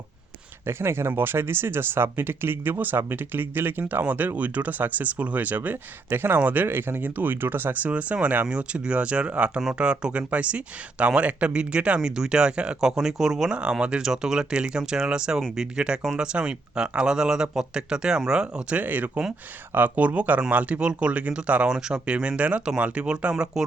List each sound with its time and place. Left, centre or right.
0.7 s speech: right
6.7 s speech: right
23.6 s speech: centre